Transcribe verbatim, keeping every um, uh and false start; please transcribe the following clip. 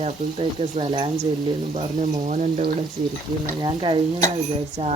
അപ്പോഴത്തേക്ക് സലാം ചൊല്ലിയെന്ന് പറഞ്ഞ് മോനുണ്ട് ഇവിടെ ചിരിക്കുന്നു. ഞാൻ കഴിഞ്ഞെന്നാണ് വിചാരിച്ച.